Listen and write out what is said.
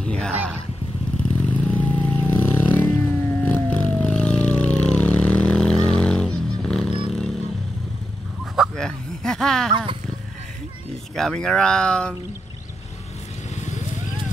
Yeah. Yeah. He's coming around.